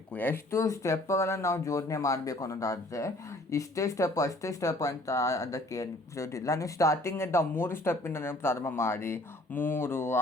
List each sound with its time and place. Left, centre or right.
0.1 s speech: left
0.5 s speech: left